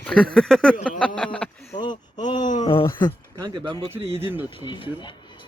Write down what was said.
Aa, aa. Kanka ben Batu'yla 7/24 konuşuyorum.